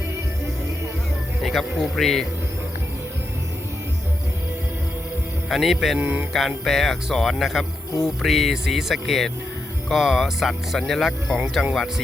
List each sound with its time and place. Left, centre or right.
1.4 s speech: centre
5.5 s speech: centre
6.0 s mantra: right
6.7 s speech: centre